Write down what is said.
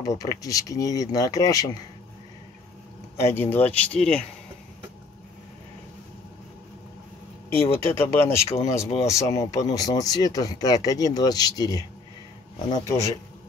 Практически не видно, окрашен. 1,24. И вот эта баночка у нас была самого поносного цвета. Так, 1,24. Она тоже.